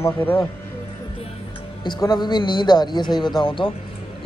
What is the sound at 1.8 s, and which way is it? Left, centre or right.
Speech, centre.